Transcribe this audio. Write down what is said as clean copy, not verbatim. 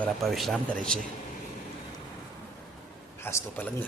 आप्पा विश्राम करायचे. हाच तो पलंग.